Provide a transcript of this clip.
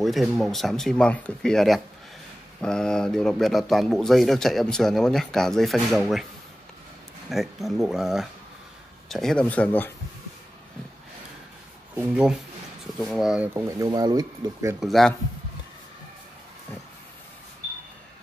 Phối thêm màu xám xi măng cực kỳ là đẹp. Và điều đặc biệt là toàn bộ dây được chạy âm sườn các bác nhé, cả dây phanh dầu này. Đấy, toàn bộ là chạy hết âm sườn rồi. Khung nhôm sử dụng công nghệ nhôm Aluix độc quyền của Gian.